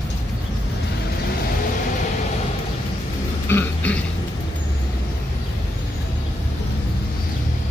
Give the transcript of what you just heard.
(no speech)